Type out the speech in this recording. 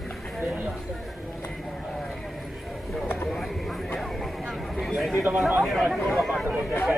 Ei siitä varmaan hirveästi turvapaikkakuntia.